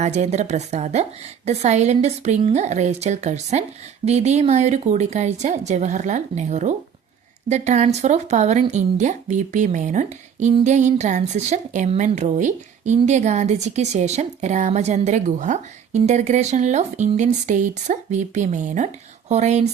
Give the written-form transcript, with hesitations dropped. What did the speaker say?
Rajendra Prasad. The Silent Spring Rachel Carson. വിധിയുമായൊരു കൂടിക്കാഴ്ച Jawaharlal Nehru. The Transfer of Power in India VP Menon. India in Transition MN Roy. India ഗാന്ധിജിക്ക് ശേഷം Ramachandra Guha. Integration of Indian States VP Menon.